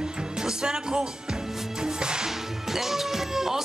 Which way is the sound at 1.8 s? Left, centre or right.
Centre.